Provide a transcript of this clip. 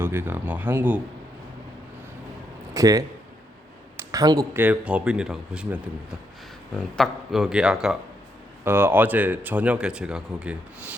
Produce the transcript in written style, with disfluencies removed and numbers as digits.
여기가 뭐 한국계 법인이라고 보시면 됩니다. 딱 여기 아까 어제 저녁에 제가 거기.